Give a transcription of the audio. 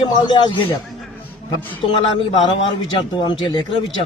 माऊली आज गेल्यात. फक्त तुम्हाला आम्ही वारंवार विचारतो, आमचे लेकरं विचारतो.